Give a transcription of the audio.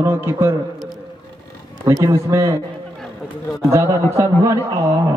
दोनों कीपर, लेकिन उसमें ज्यादा नुकसान हुआ नहीं।